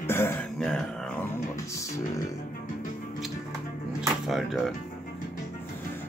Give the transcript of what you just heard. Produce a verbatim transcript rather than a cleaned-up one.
Now, let's see. Let me just find a.